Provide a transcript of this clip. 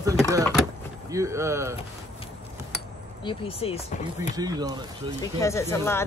Nothing's got UPCs. UPCs on it, so you because it's a live.